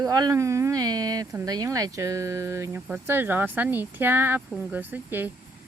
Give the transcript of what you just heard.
Ob leeg, thaum ntawd Yeeb Lais tseem nyuam qhuav txawj zov Xab Nis thiab Ab Phuv nkawd xwb ces.